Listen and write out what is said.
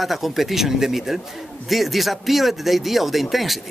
Competition in the middle, disappeared the idea of the intensity.